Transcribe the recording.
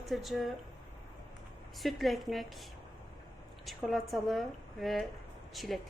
Sütlü ekmek, çikolatalı ve çilekli.